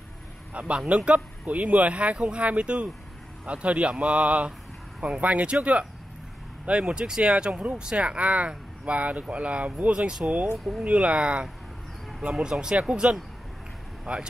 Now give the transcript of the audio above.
Bản nâng cấp của i10 2024 thời điểm khoảng vài ngày trước thôi ạ. Đây một chiếc xe trong phân khúc xe hạng A và được gọi là vua doanh số cũng như là một dòng xe quốc dân. Đấy.